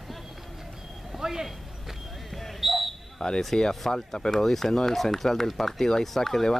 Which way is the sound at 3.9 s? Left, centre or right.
Centre.